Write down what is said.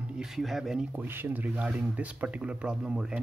If you have any questions regarding this particular problem or any